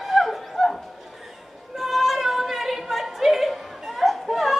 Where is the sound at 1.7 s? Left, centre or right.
Centre.